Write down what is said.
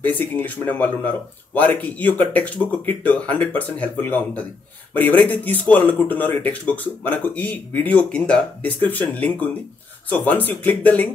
Basic English medium వాళ్ళు ఉన్నారో వారికి ఈ యొక్క text book kit 100% హెల్ప్ఫుల్గా ఉంటుంది. మరి ఎవరైతే తీసుకోవాలనుకుంటున్నారో ఈ టెక్స్ట్ బుక్స్, మనకు ఈ వీడియో కింద డిస్క్రిప్షన్ లింక్ ఉంది. So once you click the link,